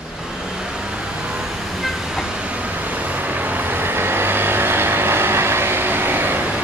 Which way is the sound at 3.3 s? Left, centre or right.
Right.